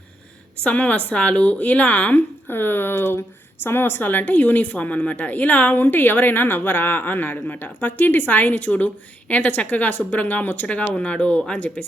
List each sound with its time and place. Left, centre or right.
0.6 s speech: left